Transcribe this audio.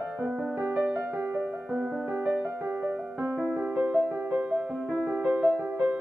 (no speech)